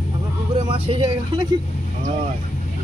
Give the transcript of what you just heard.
আপনার পুকুরে মাছ শেষ হয়ে গেল নাকি? হয়।